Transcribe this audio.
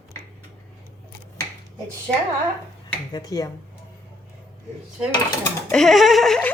It's sharp. หั่นกระเทียม It's very sharp.